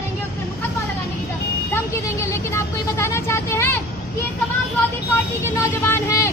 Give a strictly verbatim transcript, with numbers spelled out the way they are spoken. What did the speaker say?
उसमें मुकदमा लगाने की धमकी देंगे। लेकिन आपको ये बताना चाहते हैं कि ये समाजवादी पार्टी के नौजवान हैं।